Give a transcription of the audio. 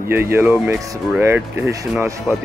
ये yellow mix red नाशपाती।